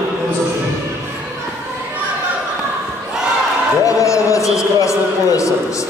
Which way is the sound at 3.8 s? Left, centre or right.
Left.